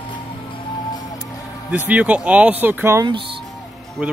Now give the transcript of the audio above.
This vehicle also comes with a